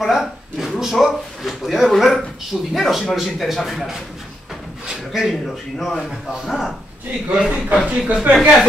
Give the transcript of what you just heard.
Incluso les podía devolver su dinero si no les interesa al final. ¿Pero qué dinero? Si no hemos pagado nada. Chicos, chicos, chicos, ¿pero qué haces?